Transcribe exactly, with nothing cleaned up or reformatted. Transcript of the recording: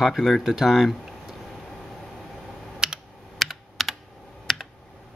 Popular at the time.